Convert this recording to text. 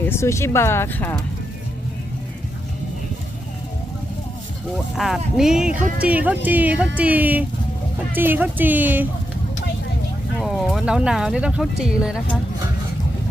ซูชิบาร์ค่ะ โอ้อาดนี่ข้าวจีข้าวจีข้าวจีข้าวจีข้าวจี โอ้หนาวหนาวๆนี่ต้องข้าวจีเลยนะคะ